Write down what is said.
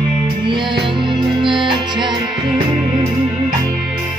Dia yang mengajarku.